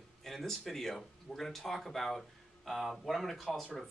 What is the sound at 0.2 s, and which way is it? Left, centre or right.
Speech, centre.